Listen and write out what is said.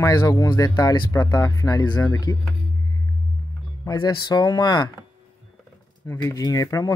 Mais alguns detalhes para estar finalizando aqui. Mas é só um vidinho aí para mostrar.